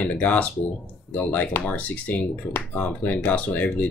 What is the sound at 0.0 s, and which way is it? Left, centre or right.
Speech, left.